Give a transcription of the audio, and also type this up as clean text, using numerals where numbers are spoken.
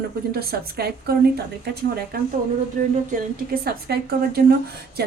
পর্যন্ত সাবস্ক্রাইব করনি, তাদের কাছে আমার একান্ত অনুরোধ রইল চ্যানেলটিকে সাবস্ক্রাইব করার জন্য।